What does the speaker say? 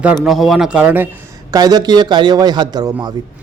આધાર ન હોવાના કારણે કાયદાકીય કાર્યવાહી હાથ ધરવામાં આવી.